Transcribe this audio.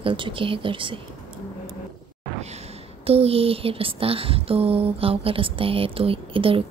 निकल चुके हैं घर से। तो ये है रास्ता, तो गांव का रास्ता है। तो इधर।